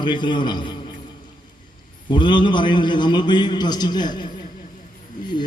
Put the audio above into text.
അറിയിക്കുന്നവരാണ്. കൂടുതലൊന്നും പറയുന്നില്ല. നമ്മളിപ്പോൾ ഈ ട്രസ്റ്റിന്റെ